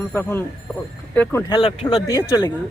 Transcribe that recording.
তখন এরকম ঠেলা ঠেলা দিয়ে চলে গেল।